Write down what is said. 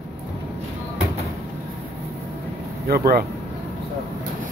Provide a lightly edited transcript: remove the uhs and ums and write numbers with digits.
Yo, bro.